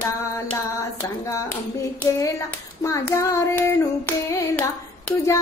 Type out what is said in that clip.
ला सांगा अंबिकेला माझ्या रेणुकेला तुझ्या.